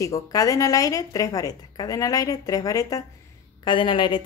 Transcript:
Sigo cadena al aire, 3 varetas, cadena al aire, 3 varetas, cadena al aire.